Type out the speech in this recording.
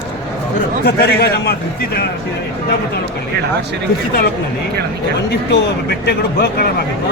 Sir, ಈಗ ನಮ್ಮ ಸಿದ್ದಾಪುರ ತಾಲೂಕಲ್ಲಿ, ಶಿರಸಿ ತಾಲೂಕಿನಲ್ಲಿ ಒಂದಿಷ್ಟು ಬೆಟ್ಟಗಳು ಖರಾಬಾಗಿದೆ.